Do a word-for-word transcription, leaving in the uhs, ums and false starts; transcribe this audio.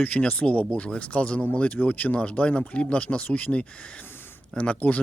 Вивчення Слова Божого, як сказано в молитві "Отче наш", дай нам хліб наш насущний на кожен.